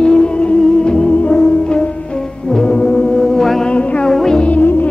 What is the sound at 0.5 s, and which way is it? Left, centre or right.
Music, centre.